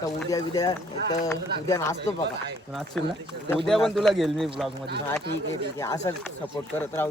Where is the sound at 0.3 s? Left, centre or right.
Centre.